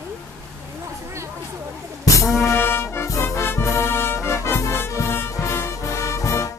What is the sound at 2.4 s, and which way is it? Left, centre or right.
Music, left.